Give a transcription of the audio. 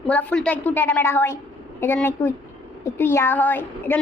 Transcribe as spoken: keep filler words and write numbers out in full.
গোলাপ ফুল তো একটু টেটা মেটা হয়, এজন্য একটু একটু ইয়া হয়, এজন্য।